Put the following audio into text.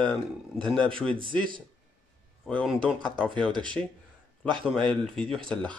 ندهناها بشوية الزيت ونبداو نقطعوا فيها وداكشي. لاحظوا معايا الفيديو حتى الآخر.